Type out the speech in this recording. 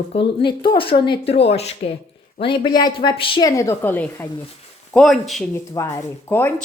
Не то, що не трошки. Вони, блядь, вообще не доколихані. Кончені тварі, кончені.